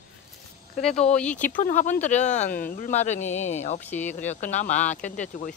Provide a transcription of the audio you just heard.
그래도 이 깊은 화분들은 물마름이 없이 그래요. 그나마 견뎌주고 있습니다.